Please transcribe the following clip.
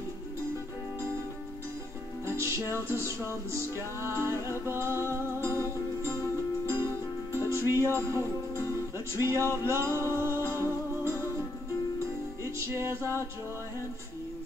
That shelters from the sky above. A tree of hope, a tree of love. It shares our joy and feels.